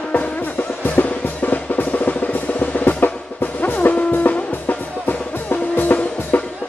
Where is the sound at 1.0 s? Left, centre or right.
Left.